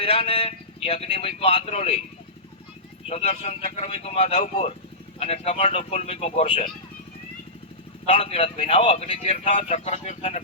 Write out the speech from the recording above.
ને એ અગ્નિ મૂક્યો આંત્રોલી, સુદર્શન ચક્ર મૂક્યો માધવપુર અને કમળનું ફૂલ મૂક્યું ગોરસેલ. ત્રણ તીર્થ બનાવો, અગ્નિ તીર્થ, ચક્ર તીર્થ અને